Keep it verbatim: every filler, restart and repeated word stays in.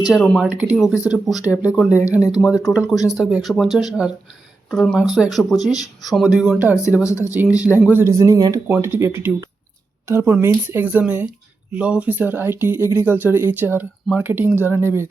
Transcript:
HR ও marketing অফিসারের পোস্টে apply করলে এখানে তোমাদের টোটাল কোশ্চেন্স থাকবে একশো পঞ্চাশ আর টোটাল মার্কসও একশো পঁচিশ, সময় দুই ঘন্টা। আর সিলেবাসে থাকছে English language, reasoning and quantitative aptitude. তারপর মেন্স এক্সামে law officer, I T, agriculture, H R, marketing যারা নেবে।